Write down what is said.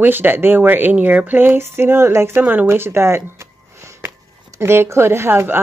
Wish that they were in your place, you know, like someone wished that they could have